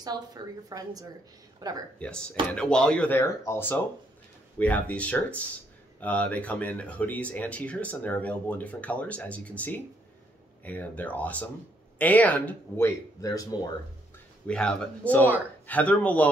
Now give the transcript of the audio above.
Yourself or your friends or whatever. Yes, and while you're there, also, we have these shirts. They come in hoodies and t-shirts, and they're available in different colors, as you can see. And they're awesome. And wait, there's more. We have More. So Heather Malone.